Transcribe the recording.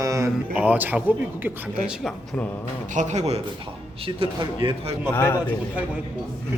아, 작업이 그렇게 간단치가 않구나. 다 탈거해야 돼, 다. 시트 얘 탈거만 빼가지고 네네. 탈거했고.